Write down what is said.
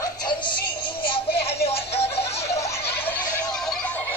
程序赢了，不对，还没完，程序。